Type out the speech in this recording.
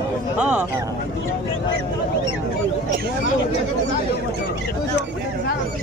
हाँ।